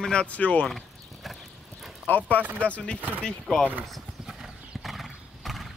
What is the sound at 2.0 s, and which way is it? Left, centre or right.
Speech, left.